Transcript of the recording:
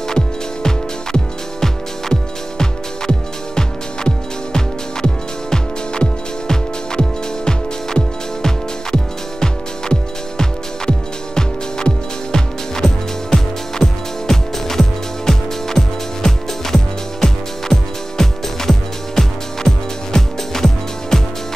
(no speech)